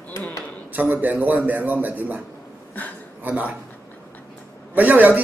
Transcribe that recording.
趁佢病攞佢命咯，咪點啊？係咪？咪因為有啲。